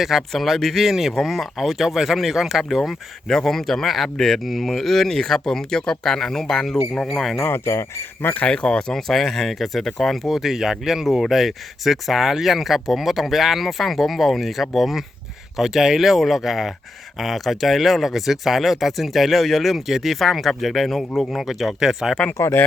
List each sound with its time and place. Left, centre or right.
0.0 s speech: centre
7.4 s speech: left
8.2 s speech: left
8.4 s speech: centre
9.0 s speech: centre
10.3 s speech: centre